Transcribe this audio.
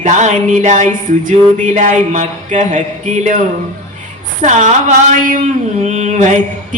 ദാനിലായി സുജൂദിലായി മക്കഹക്കിലോ സാവായും വറ്റി.